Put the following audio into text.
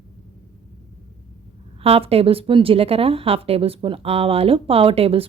Half table spoon జీలకర్ర, half table spoon ఆవాలు, పావు టేబుల్